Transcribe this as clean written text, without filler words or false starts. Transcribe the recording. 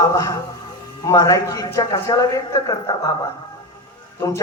बाबा, मरायची इच्छा कशाला व्यक्त करता बाबा? तुमच्या.